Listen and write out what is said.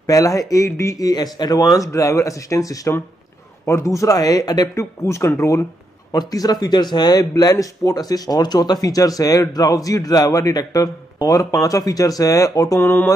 पहला है ADAS advance driver assistance system, और दूसरा है adaptive cruise control, और तीसरा फीचर्स है blind spot assist, और चौथा फीचर्स है drowsy driver detector, और पांचवा फीचर्स है ऑटोनोमस।